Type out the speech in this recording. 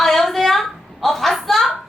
아, 여보세요? 어, 봤어?